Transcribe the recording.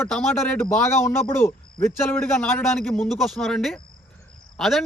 టమాటా rate బాగా ఉన్నప్పుడు విచ్చలవిడిగా నాటడానికి ముందుకు వస్తున్నారండి. అదండి.